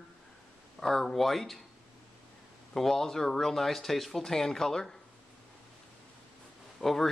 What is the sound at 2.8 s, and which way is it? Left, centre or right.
Speech, centre.